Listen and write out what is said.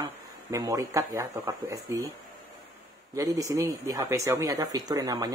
memory card ya, atau kartu SD. Jadi di sini di HP Xiaomi ada fitur yang namanya